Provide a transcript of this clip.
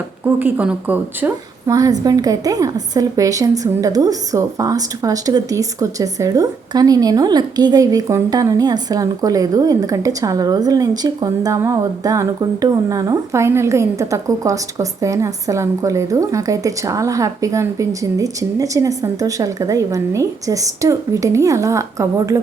తక్కువకి కొనుక్కోవచ్చు. మా హస్బెండ్కి అయితే అస్సలు పేషెన్స్ ఉండదు. సో ఫాస్ట్ ఫాస్ట్గా తీసుకొచ్చేసాడు. కానీ నేను లక్కీగా ఇవి కొంటానని అస్సలు అనుకోలేదు. ఎందుకంటే చాలా రోజుల నుంచి కొందామా వద్దా అనుకుంటూ ఉన్నాను. ఫైనల్గా ఇంత తక్కువ కాస్ట్కి వస్తాయని అస్సలు అనుకోలేదు. నాకైతే చాలా హ్యాపీగా అనిపించింది. చిన్న చిన్న సంతోషాలు కదా ఇవన్నీ. జస్ట్ వీటిని అలా కబోర్డ్లో.